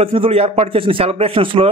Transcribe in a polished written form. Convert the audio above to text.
ప్రతినిధులు ఏర్పాటు చేసిన సెలబ్రేషన్స్ లో.